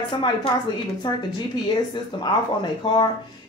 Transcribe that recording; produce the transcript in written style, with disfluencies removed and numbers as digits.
Somebody possibly even turned the GPS system off on their car.